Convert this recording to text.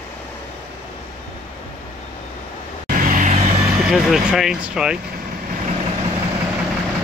Because of the train strike.